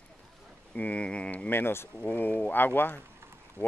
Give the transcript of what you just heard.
Menos agua.